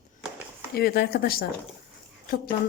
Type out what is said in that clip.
Evet arkadaşlar, toplam.